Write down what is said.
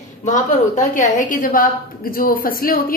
वहां पर होता क्या है कि जब आप जो फसलें होती हैं।